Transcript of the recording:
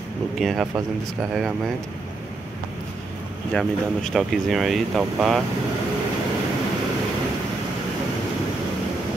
Luquinha já fazendo descarregamento. Já me dando uns toquezinhos aí, tal pá.